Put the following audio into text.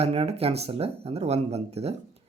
12 cancel, ಅಂದ್ರೆ 1 ಬಂತಿದೆ.